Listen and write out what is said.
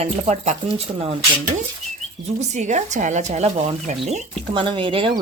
గంటల పాటు పక్కన ఉంచుకున్నాం అనుకోండి, జ్యూసీగా చాలా చాలా బాగుంటుందండి. ఇక మనం వేరేగా.